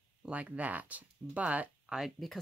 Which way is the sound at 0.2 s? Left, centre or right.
Right.